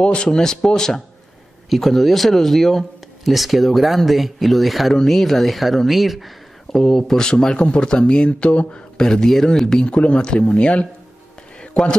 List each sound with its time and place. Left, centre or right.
0.0 s speech: centre
8.9 s speech: centre